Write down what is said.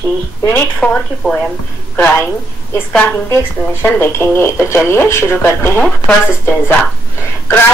Unit 4 की poem crying, इसका Hindi explanation देखेंगे। तो चलिए शुरू करते हैं। First stanza.